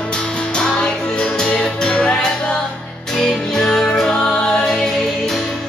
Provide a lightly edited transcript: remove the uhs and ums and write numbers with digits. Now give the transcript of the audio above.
I could live forever in your eyes.